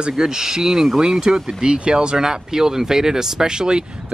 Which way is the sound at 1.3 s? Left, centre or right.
Right.